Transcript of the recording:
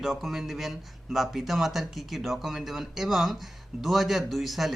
Document দেবেন বা পিতামাতার কী কী ডকুমেন্ট দেবেন এবং 2002 সালে।